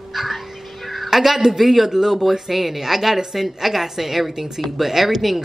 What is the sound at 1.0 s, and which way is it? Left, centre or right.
A woman's voice, centre.